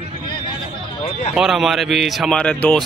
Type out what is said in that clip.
और हमारे बीच हमारे दोस्त।